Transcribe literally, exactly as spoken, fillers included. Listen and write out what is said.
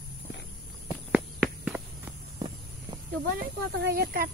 Coba naik motor aja.